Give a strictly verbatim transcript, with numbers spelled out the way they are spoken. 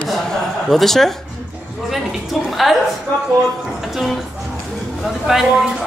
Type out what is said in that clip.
Wat is er? Ik weet niet, ik trok hem uit. En toen had ik pijn in mijn linker.